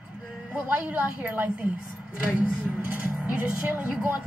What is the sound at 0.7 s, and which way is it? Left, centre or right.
Speech, right.